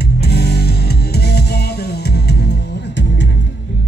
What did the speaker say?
Babylon.